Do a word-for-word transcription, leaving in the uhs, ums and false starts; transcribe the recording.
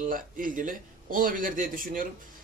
İlgili olabilir diye düşünüyorum.